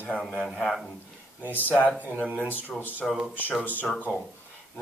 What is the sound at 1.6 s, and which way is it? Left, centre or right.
Speech, left.